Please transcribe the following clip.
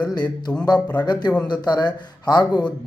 ತುಂಬ ಪ್ರಗತಿ ಹೊಂದುತ್ತಾರೆ ಹಾಗೂ.